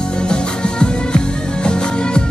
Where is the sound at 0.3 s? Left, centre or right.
Left.